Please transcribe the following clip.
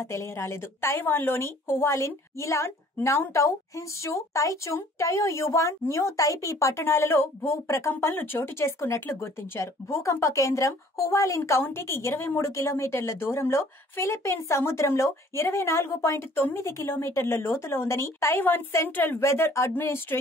తెలియరాలేదు. తైవాన్లోని Hualien, Yilan, Nantou, Hsinchu, Taichung, Taoyuan, New Taipei పట్టణాలలో భూ ప్రకంపనలు చోటు చేసుకున్నట్లు గుర్తించారు. భూకంప కేంద్రం హువాలిన్ కౌంటీకి 23 కిలోమీటర్ల దూరంలో ఫిలిప్పీన్ సముద్రంలో 24.9 కిలోమీటర్ల లోతులో ఉందని Taiwan central weather administration.